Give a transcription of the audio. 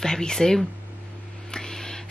Very soon.